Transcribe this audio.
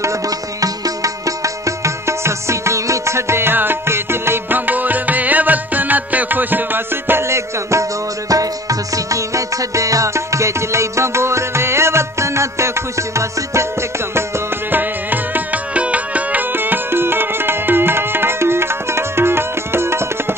ہوسی۔ سسی جیویں چھڈیا کیچ لئی بھنبھور وے، وطن تے خوش وس چلے کمزور وے۔ سسی جیویں چھڈیا کیچ لئی بھنبھور وے، وطن تے خوش وس چلے کمزور وے۔